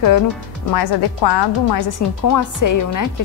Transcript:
Mais adequado, mas assim, com a Sail, né, que a